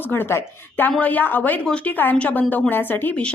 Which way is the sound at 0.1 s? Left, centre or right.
Left.